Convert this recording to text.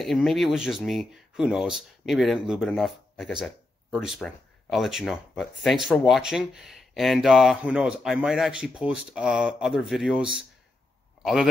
Maybe it was just me. Who knows? Maybe I didn't lube it enough. Like I said, early spring. I'll let you know. But thanks for watching. And who knows? I might actually post other videos other than